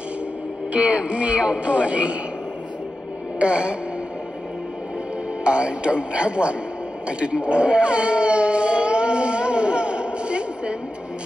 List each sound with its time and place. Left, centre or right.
0.7 s speech: right
3.3 s music: right
5.4 s speech: right
7.1 s howl: right